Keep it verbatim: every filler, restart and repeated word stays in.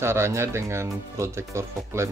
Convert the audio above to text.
Caranya dengan proyektor fog lamp.